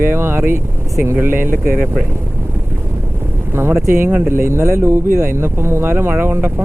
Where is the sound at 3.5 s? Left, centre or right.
Right.